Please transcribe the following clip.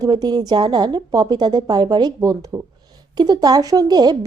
তিনি জানান, পপি তাদের পারিবারিক বন্ধু, কিন্তু তার সঙ্গে।